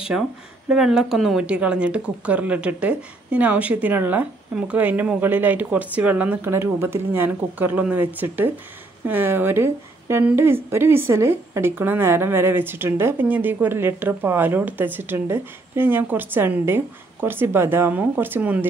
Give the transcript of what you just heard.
ശേഷം വെള്ളമൊക്കെ ഒന്ന് ഊറ്റി കളഞ്ഞിട്ട് കുക്കറിലിട്ടിട്ട് ഇതിനാവശ്യത്തിനുള്ള നമുക്ക് അതിന്റെ മുകളിലായിട്ട് കുറച്ച് വെള്ളം നിൽക്കുന്ന രൂപത്തിൽ ഞാൻ കുക്കറിലൊന്ന് വെച്ചിട്ട് ഒരു വിസിൽ അടിക്കണ നേരം വരെ വെച്ചിട്ടുണ്ട്. പിന്നെ ഇതിലേക്ക് 1 ലിറ്റർ പാലും എടുത്ത് വെച്ചിട്ടുണ്ട്. പിന്നെ ഞാൻ കുറച്ച് അണ്ടിയും കുറച്ച് ബദാമും കുറച്ച് മുന്തിരി.